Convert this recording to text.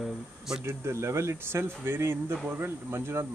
But did the level itself vary in the borewell? Manjunath?